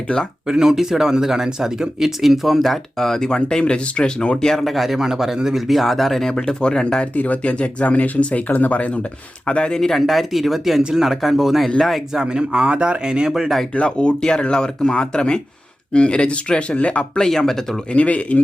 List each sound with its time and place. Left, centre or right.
0.4 s speech: centre; by 4.4 s left
4.4 s speech: centre
4.9 s speech: centre
6.3 s speech: left
7.2 s speech: left
8.5 s speech: left
9.5 s speech: left
9.8 s speech: centre
12.2 s speech: right
13.3 s speech: centre
13.7 s speech: left
17.2 s speech: centre
17.9 s speech: left